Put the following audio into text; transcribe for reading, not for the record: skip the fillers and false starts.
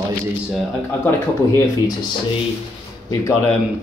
Sizes. I've got a couple here for you to see. We've got